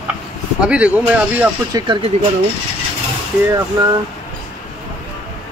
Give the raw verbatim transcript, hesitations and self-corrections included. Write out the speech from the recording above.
अभी देखो, मैं अभी आपको चेक करके दिखा रहा हूँ कि अपना।